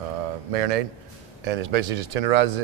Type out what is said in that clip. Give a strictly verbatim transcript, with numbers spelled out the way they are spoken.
uh, marinade, and it's basically just tenderizes it.